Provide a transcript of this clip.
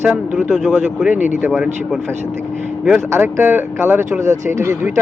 চান দ্রুত যোগাযোগ করে নিয়ে নিতে পারেন শিপন ফ্যাশন থেকে। ভিউয়ার্স, আরেকটা কালারে চলে যাচ্ছে, এটারই দুইটা।